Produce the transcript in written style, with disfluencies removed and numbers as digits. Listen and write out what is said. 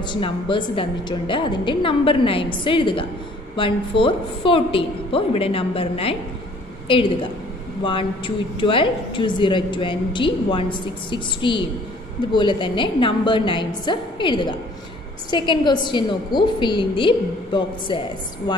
കുറച്ച് നമ്പേഴ്സ് തന്നിട്ടുണ്ട്, അതിന്റെ നമ്പർ നെയിംസ് എഴുതുക. 1 4 14. അപ്പോൾ ഇവിടെ നമ്പർ 9 എഴുതുക. 1 2 12, 2 0 20, 1 6 16. ഇതുപോലെ തന്നെ നമ്പർ നെയിംസ് എഴുതുക. സെക്കൻഡ് ക്വസ്റ്റ്യൻ നോക്കൂ. Fill in the boxes.